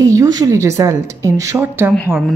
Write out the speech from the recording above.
They usually result in short-term hormone